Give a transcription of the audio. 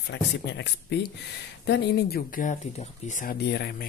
Flagshipnya XP, dan ini juga tidak bisa diremehkan.